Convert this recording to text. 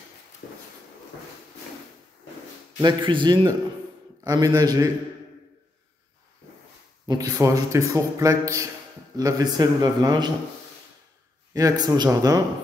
La cuisine aménagée. Donc il faut rajouter four, plaque, lave-vaisselle ou lave-linge et accès au jardin.